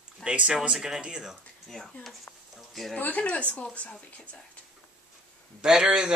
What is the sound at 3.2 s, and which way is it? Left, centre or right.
Speech, left.